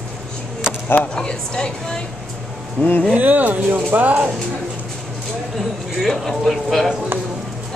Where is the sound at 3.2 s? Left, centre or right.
Right.